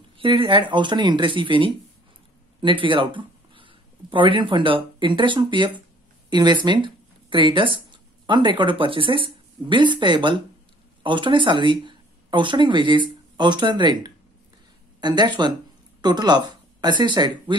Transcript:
Here it is add outstanding interest if any, net figure out. Provident fund, interest on PF investment, creditors, unrecorded purchases, bills payable, outstanding salary, outstanding wages, outstanding rent. And that's one total of asset side will.